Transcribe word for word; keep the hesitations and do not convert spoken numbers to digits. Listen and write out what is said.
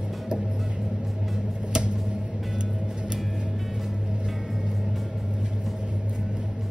(no speech)